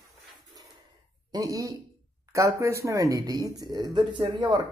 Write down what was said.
ഇനി ഈ കാൽക്കുലേഷന് വേണ്ടിയിട്ട് ഇതൊരു ചെറിയ വർക്ക്.